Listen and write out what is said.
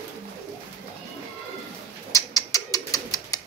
(no speech)